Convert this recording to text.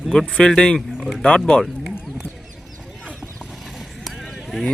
Good fielding, ஒரு dot ball.